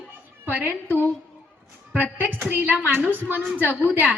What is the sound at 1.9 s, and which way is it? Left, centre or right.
A woman's voice, right.